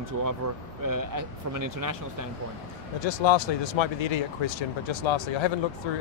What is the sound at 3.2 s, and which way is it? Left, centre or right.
Speech, left.